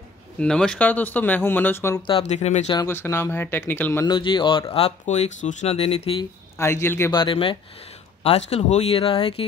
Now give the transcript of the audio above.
नमस्कार दोस्तों, मैं हूं मनोज कुमार गुप्ता। आप देख रहे हैं मेरे चैनल को, इसका नाम है टेक्निकल मन्नू जी। और आपको एक सूचना देनी थी आईजीएल के बारे में। आजकल हो ये रहा है कि